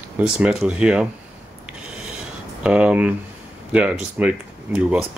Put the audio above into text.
This metal here. Yeah, just make new